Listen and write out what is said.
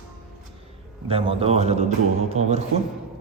Йдемо до огляду другого поверху.